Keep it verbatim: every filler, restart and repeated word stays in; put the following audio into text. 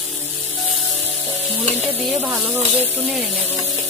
মুলেনটা দিয়ে ভালোভাবে একটু নেড়ে নেব।